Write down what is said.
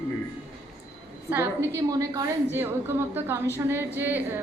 sir, আপনি কি মনে করেন যে ঐকমত্য কমিশনের যে